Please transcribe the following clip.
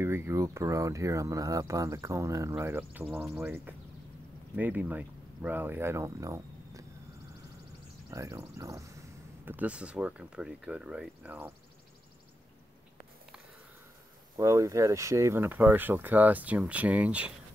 Regroup around here. I'm going to hop on the Kona and ride up to Long Lake. Maybe my Raleigh, I don't know. I don't know. But this is working pretty good right now. Well, we've had a shave and a partial costume change.